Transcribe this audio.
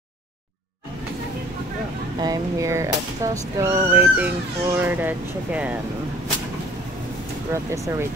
I'm here at Costco waiting for the chicken. Rotisserie.